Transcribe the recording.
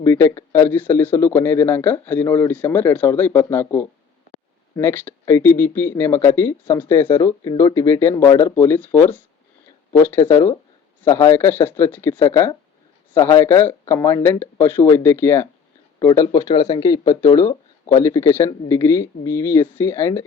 BTech. ಅರ್ಜಿ ಸಲ್ಲಿಸಲು ಕೊನೆಯ ದಿನಾಂಕ 17 December 2024. Next ITBP ನೇಮಕಾತಿ. ಸಂಸ್ಥೆ ಹೆಸರು Indo Tibetan Border Police Force. Post ಹೆಸರು ಸಹಾಯಕ ಶಸ್ತ್ರಚಿಕಿತ್ಸಕ, ಸಹಾಯಕ ಕಮಾಂಡೆಂಟ್ ಪಶು ವೈದ್ಯಕೀಯ. ಟೋಟಲ್ ಪೋಸ್ಟ್ಗಳ ಸಂಖ್ಯೆ 27. Qualification degree BVSc and.